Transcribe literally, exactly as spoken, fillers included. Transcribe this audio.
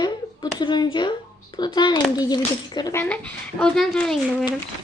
Bu turuncu. Bu da ten rengi gibi gözüküyordu. Ben de o yüzden ten rengine boyadım.